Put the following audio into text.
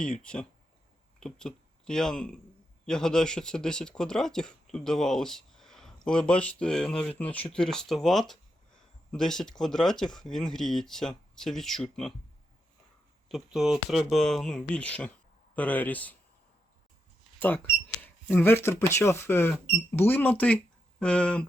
Гріються. Тобто я гадаю, що це 10 квадратів тут давалось. Але бачите, навіть на 400 Вт 10 квадратів він гріється. Це відчутно. Тобто треба, ну, більше переріз. Так, інвертор почав блимати.